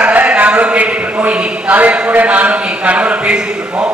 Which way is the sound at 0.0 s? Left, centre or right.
Right.